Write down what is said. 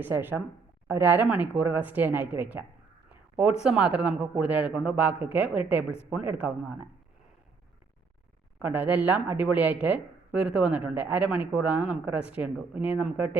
ശേഷം ഒരു അരമണിക്കൂർ റെസ്റ്റ് ചെയ്യാനായിട്ട് വെക്കാം. ഓട്സ് മാത്രം നമുക്ക് കൂടുതൽ എടുക്കുള്ളൂ, ബാക്കിയൊക്കെ ഒരു ടേബിൾ സ്പൂൺ എടുക്കാവുന്നതാണ്. കണ്ടോ, ഇതെല്ലാം അടിപൊളിയായിട്ട് വീർത്ത് വന്നിട്ടുണ്ട്. അരമണിക്കൂറാണ് നമുക്ക് റെസ്റ്റ് ചെയ്യേണ്ടത്. ഇനി നമുക്ക്.